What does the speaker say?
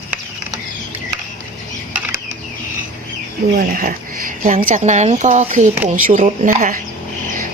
ด้วยนะคะ หลังจากนั้นก็คือผงชูรสนะคะ